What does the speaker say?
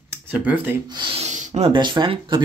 It's her birthday. I'm my best friend.